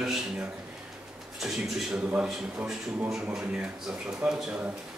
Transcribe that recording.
Grzesznym, jak wcześniej prześladowaliśmy Kościół Boży, może nie zawsze otwarcie, ale